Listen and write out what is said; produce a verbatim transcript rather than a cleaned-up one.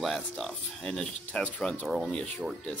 That stuff. And the test runs are only a short distance.